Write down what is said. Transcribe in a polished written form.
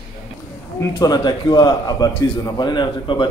Mtu anatakiwa abatizwe. Na kwa nini anatakiwa?